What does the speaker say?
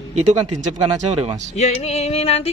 Itu kan dincepkan aja udah, Mas. Ya, ini nanti.